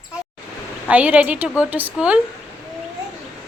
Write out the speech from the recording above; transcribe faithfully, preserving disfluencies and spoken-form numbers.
Are you ready to go to school?